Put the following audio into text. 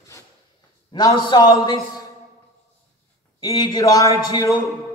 Now solve this. E0 I0.